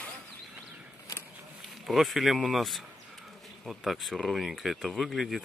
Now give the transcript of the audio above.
Профилем у нас вот так все ровненько это выглядит.